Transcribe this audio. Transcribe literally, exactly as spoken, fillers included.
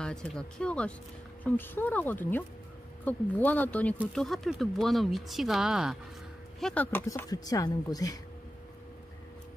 제가 케어가 좀 수월하거든요. 그래갖고 모아놨더니 그것도 하필 또 모아놓은 위치가 해가 그렇게 썩 좋지 않은 곳에.